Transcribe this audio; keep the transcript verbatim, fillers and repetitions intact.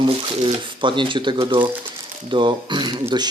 Mógł w wpadnięciu tego do, do, do